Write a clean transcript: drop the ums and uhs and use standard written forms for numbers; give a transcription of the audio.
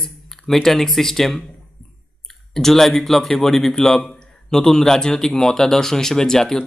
Metternich system, July বিপ্লব, ফেব্রুয়ারি বিপ্লব, নতুন রাজনৈতিক মতাদর্শ হিসেবে জাতীয়।